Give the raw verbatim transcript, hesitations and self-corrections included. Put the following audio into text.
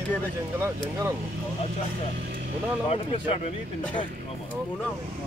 Jangala jangala. अच्छा अच्छा। Border पे स्टार्ट नहीं तो।